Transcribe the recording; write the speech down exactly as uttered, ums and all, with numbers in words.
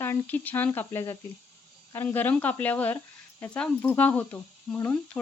आणखी छान कापल्या जातील, कारण गरम कापल्यावर त्याचा भुगा होतो, म्हणून थोडं.